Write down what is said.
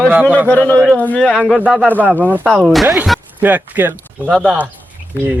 মনে করেন ওইরকমই আঙ্গর দাদার বাপ আমার তাও। এই, এক্কেল। দাদা। কি?